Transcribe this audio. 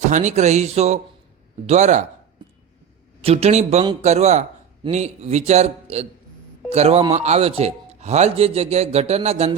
સ્થાનિક રહીશો દ્વારા ચૂંટણી ભંગ કરવાની વિચાર કરવામાં આવ્યો છે. હાલ જે જગ્યાએ ગટરના ગંદા